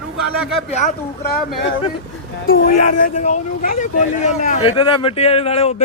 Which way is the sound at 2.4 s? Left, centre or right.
Left.